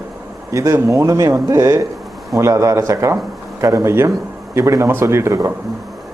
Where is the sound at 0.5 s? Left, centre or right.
Right.